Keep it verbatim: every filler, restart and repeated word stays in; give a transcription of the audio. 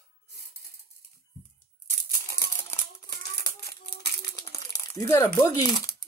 You got a boogie?